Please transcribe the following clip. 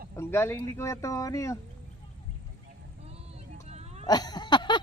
Ang galing ni Kuya Tony, oh.